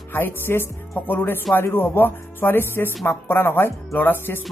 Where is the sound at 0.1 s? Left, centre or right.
Left.